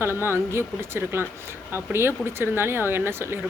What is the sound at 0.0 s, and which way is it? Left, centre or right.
Speech, right.